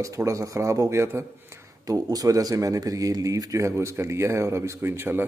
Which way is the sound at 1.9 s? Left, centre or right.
Right.